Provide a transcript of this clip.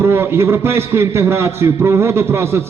Про європейську інтеграцію, про угоду про асоціацію.